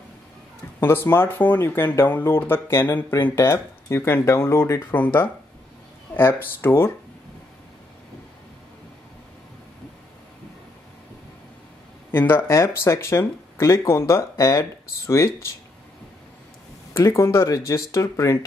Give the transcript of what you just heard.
On the smartphone, you can download the Canon Print app. You can download it from the App Store. In the app section, click on the Add Switch. Click on the Register Printer.